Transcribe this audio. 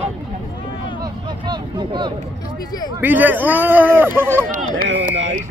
BJ, oh!